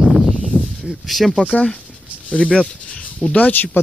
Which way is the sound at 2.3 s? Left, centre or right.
Left.